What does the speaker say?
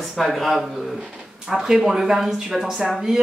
C'est pas grave. Après, bon, le vernis, tu vas t'en servir.